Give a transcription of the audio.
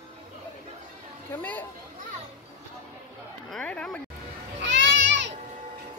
Come here. All right, I'm a. Hey!